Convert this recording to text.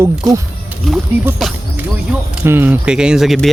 Ko. Libot-libot pa. Yuyo. Kay kain sa gibi.